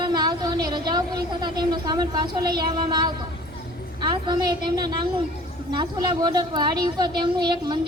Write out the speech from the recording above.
આવતો અને રજાઓ પૂરી થતાં તેમનો સામાન પાછો લઈ આવવામાં આવતો. આ સમયે તેમના નામનું નાથુલા બોર્ડર પહાડી ઉપર તેમનું એક મંદિર.